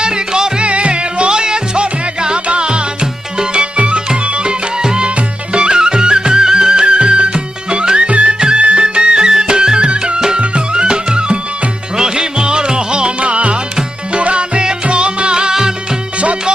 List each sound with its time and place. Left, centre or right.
0.0 s music: right
0.6 s music: right
1.3 s music: right
4.8 s music: right
8.4 s music: right